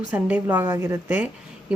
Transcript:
Sunday vlog ಆಗಿರುತ್ತೆ.